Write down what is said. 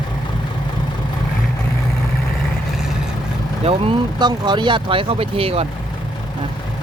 เดี๋ยวผมต้องขออนุญาตถอยเข้าไปเทก่อน นะ